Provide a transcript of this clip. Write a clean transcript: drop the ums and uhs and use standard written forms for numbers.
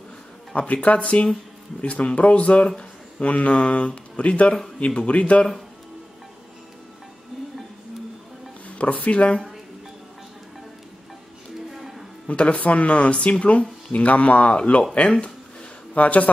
Aplicații, este un browser, un reader, e-book reader, profile, un telefon simplu din gama low-end. Aceasta